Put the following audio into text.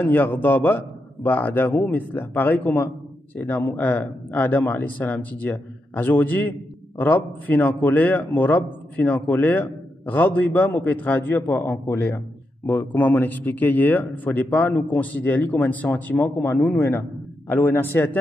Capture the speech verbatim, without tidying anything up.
يغضب بعده مثله. Pareil comme Sayyidina Adam alayhi salam ti dir. Azordi, Rabb finn ankoler, mo Rabb finn ankoler, غضب, mo pe tradir par ankoler. Bon, kouma mo'nn explike yer, fode pa nou konsider li kouma enn santiman, kouma nou, nou ena. Alor, ena sertin